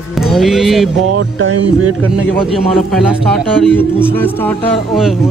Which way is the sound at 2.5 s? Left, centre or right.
Centre.